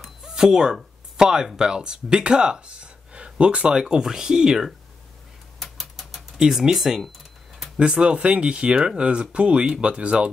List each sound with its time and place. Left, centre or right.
0.2 s a sound: centre
1.1 s speech: centre
3.9 s speech: centre
5.6 s typewriter: centre
6.4 s speech: centre
7.5 s a sound: centre
7.8 s speech: right